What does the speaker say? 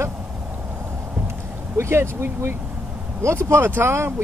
We can't. We once upon a time we.